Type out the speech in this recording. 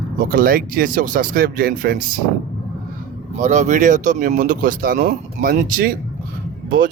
ఒక లైక్ చేసి ఒక సబ్స్క్రైబ్ చేయండి ఫ్రెండ్స్. మరో వీడియోతో మేము ముందుకు వస్తాను. మంచి భోజనం.